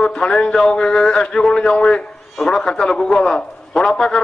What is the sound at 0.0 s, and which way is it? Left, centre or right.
A man's voice, centre.